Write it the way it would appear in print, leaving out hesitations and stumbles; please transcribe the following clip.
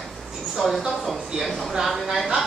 สิงโตจะต้องส่งเสียงคำรามยังไงครับ